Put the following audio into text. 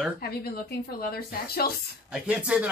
Have you been looking for leather satchels? I can't say that.